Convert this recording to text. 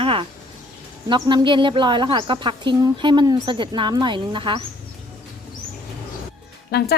ค่ะ น็อกน้ำเย็นเรียบร้อยแล้วค่ะ ก็พักทิ้งให้มันสะเด็ดน้ำหน่อยนึงนะคะ หลังจาก